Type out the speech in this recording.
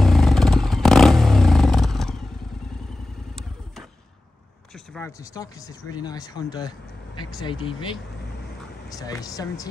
Just arrived in stock is this really nice Honda XADV. It's a